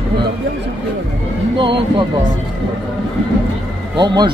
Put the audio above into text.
On dort bien aujourd'hui, alors. Non, ça va. Ça va. Bon, moi,